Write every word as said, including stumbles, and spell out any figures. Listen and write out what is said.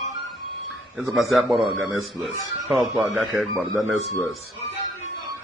Ịtụkwasị akpọrọ ọga na express, ọkwa ọga ka ị kpọrọ bịa na express.